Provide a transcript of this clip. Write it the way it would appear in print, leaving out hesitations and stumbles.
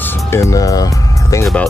In I think about